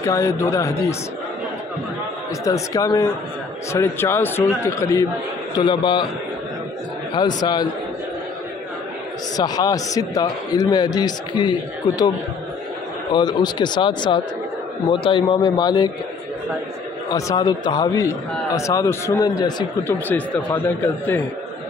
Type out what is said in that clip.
दौरा हदीस। इस दरसगाह में 450 के करीब तलबा हर साल सहा सित्ता इल्म हदीस की कुतुब और उसके साथ साथ मुवत्ता इमाम मालिक, आसार तहावी, आसार सुनन जैसी कुतुब से इस्तिफ़ादा करते हैं।